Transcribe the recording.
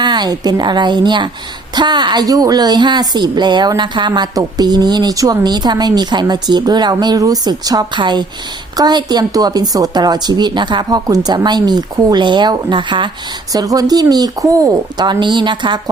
ายเป็นอะไรเนี่ย ถ้าอายุเลย50แล้วนะคะ มาตกปีนี้ในช่วงนี้ถ้าไม่มีใครมาจีบด้วยเราไม่รู้สึกชอบใคร ก็ให้เตรียมตัวเป็นโสดตลอดชีวิตนะคะ เพราะคุณจะไม่มีคู่แล้วนะคะ ส่วนคนที่มีคู่ตอนนี้นะคะ